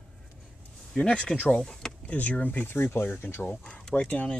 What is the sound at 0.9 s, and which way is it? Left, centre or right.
Speech, centre.